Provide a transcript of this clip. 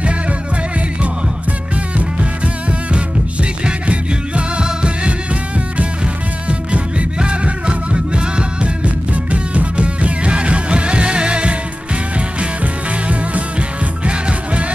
Get away, boy. She can't give you loving. You'd be better off with nothing. Get away. Get away.